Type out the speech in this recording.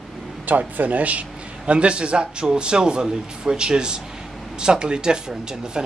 type finish, and this is actual silver leaf, which is subtly different in the finish.